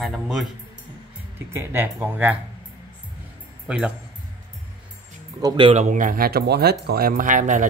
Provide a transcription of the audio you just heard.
250, thiết kế đẹp gọn gàng, uy lực, cũng đều là 1200W hết. Còn em hai em này là.